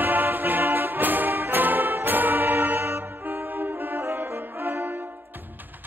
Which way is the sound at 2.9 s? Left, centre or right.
Right.